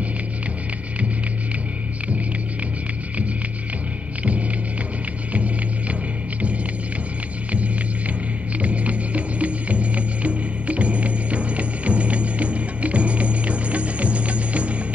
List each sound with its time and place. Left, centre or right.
5.3 s music: right
8.5 s music: right